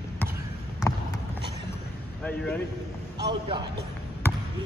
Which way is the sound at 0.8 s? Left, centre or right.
Centre.